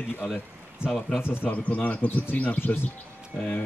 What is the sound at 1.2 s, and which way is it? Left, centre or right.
Speech, left.